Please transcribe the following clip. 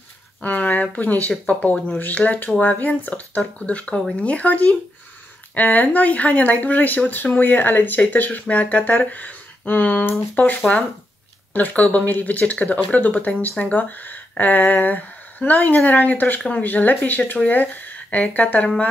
Później się po południu już źle czuła, więc od wtorku do szkoły nie chodzi. No i Hania najdłużej się utrzymuje, ale dzisiaj też już miała katar. Poszła do szkoły, bo mieli wycieczkę do ogrodu botanicznego. No i generalnie troszkę mówi, że lepiej się czuje. Katar ma.